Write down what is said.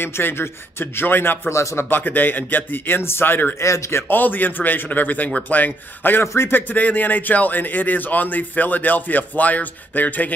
Changers to join up for less than $1 a day and get the insider edge, get all the information of everything we're playing. I got a free pick today in the NHL, and it is on the Philadelphia Flyers. They are taking